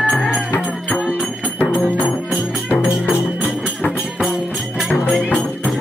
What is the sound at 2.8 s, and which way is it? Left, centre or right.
Music, centre.